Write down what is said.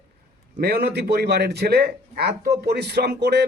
মেহনতি পরিবারের ছেলে, এত পরিশ্রম করে।